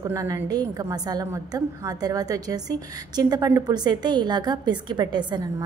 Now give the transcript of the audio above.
కున్నానండి ఇంకా మసాలా మొత్తం. ఆ తర్వాత వచ్చేసి చింతపండు పులుసు అయితే ఇలాగా పిసికి పెట్టేశాను అనమాట.